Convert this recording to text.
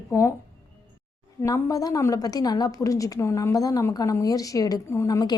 இருப்போம். நம்ம தான் நம்மளை பற்றி நல்லா புரிஞ்சுக்கணும். நம்ம தான் நமக்கான முயற்சி எடுக்கணும். நமக்கு.